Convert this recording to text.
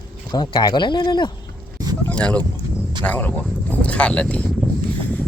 ออกกำลังกายก็เร็วๆๆๆยังลูกหนาวหรอบ่คาดละติ